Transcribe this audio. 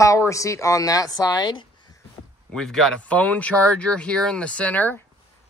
Power seat on that side. We've got a phone charger here in the center.